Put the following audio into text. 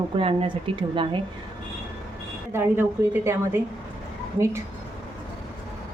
उकळी आणण्यासाठी ठेवलं आहे. डाळीला उकळी येते, त्यामध्ये मीठ.